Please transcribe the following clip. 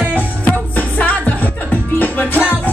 Throw some signs, I hook up the beat with clout.